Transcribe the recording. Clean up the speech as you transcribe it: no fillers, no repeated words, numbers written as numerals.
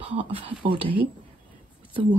Part of her body with the